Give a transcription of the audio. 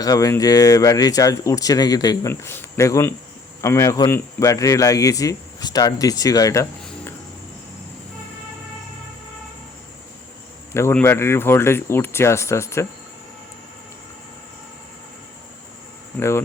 দেখাবেন যে battery charge উঠছে নাকি দেখবেন। দেখুন, আমি এখন ব্যাটারি লাগিয়েছি, স্টার্ট দিচ্ছি গাড়িটা। দেখুন, ব্যাটারির ভোল্টেজ উঠছে আস্তে আস্তে। দেখুন।